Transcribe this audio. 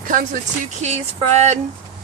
Comes with two keys, Fred.